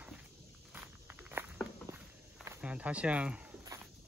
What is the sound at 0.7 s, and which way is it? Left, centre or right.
Walk, centre.